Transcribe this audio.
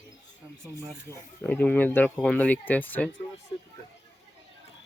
এই যে উমেশদার খোকনদা লিখতে এসছে।